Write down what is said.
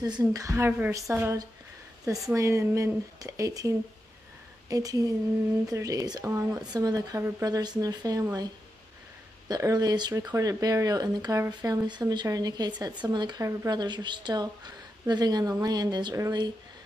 Susan Carver settled this land in mid to 1830s, along with some of the Carver brothers and their family. The earliest recorded burial in the Carver family cemetery indicates that some of the Carver brothers were still living on the land as early